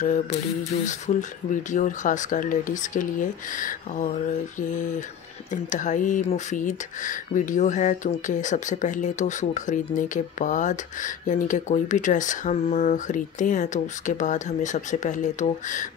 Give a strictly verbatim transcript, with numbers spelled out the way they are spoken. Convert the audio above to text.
बड़ी useful video ख़ासकर ladies के लिए, और ये इंतहाई मुफीद वीडियो है क्योंकि सबसे पहले तो सूट ख़रीदने के बाद, यानी कि कोई भी ड्रेस हम ख़रीदते हैं तो उसके बाद हमें सबसे पहले तो।